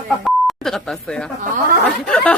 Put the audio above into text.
갔다 왔어요.